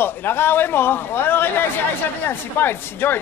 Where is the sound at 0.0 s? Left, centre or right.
Left.